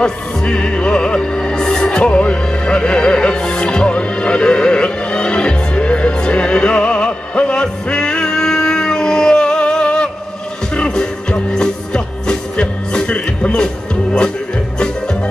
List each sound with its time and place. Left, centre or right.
0.0 s music: centre